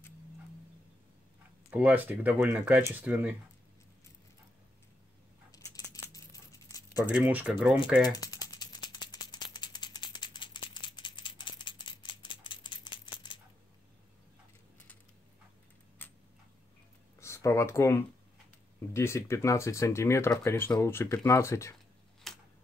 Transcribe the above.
Пластик довольно качественный. Погремушка громкая. С поводком 10-15 сантиметров, конечно, лучше 15.